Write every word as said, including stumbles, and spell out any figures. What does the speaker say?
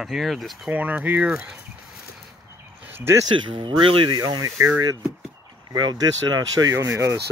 Here, this corner here. This is really the only area, well, this, and I'll show you on the other side.